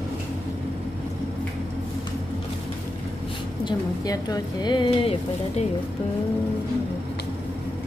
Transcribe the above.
Giờ một chia cho chế, giờ phải ra đây giờ bự.